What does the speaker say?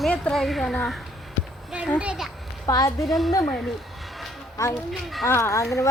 എത്രയായി സോന? 11 മണി. ആ, അങ്ങനെ.